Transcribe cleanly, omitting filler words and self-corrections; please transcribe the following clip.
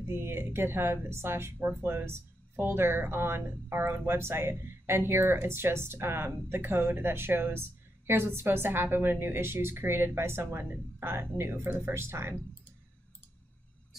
The GitHub slash workflows folder on our own website. And here it's just the code that shows here's what's supposed to happen when a new issue is created by someone new for the first time.